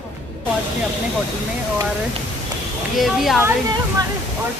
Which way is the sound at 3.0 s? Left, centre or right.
Centre.